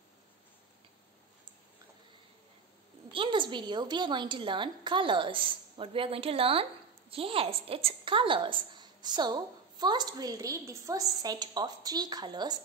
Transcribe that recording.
In this video, we are going to learn colors. What we are going to learn? Yes, it's colors. So, first we'll read the first set of three colors.